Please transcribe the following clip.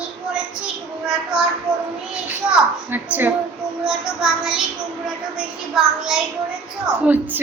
পড়েছি, তোমরা তো আর পড়োনি এসব। আচ্ছা। তোমরা তো বাঙালি, তোমরা তো বেশি বাংলাই পড়েছো। আচ্ছা।